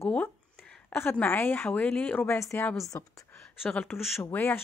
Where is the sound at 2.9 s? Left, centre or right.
Left.